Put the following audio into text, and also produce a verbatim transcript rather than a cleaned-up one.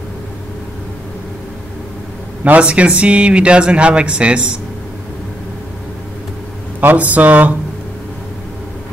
Now as you can see, we doesn't have access. Also.